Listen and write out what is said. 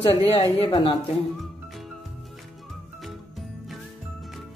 चलिए आइए बनाते हैं।